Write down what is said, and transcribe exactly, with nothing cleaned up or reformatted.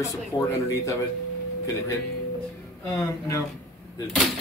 Support underneath of it? Can it hit? Um, no. Then